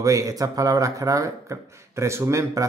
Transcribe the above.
Veis, estas palabras clave resumen